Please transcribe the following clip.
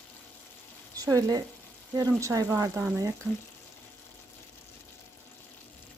Şöyle yarım çay bardağına yakın.